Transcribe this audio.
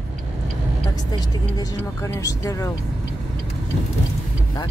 Таксиде иштегендер 20 корништеров.